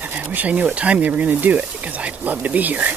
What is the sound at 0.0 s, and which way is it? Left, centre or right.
Speech, right.